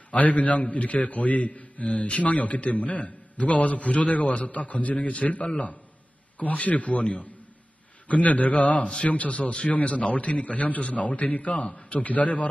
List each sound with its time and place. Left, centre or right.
0.2 s a man's voice: left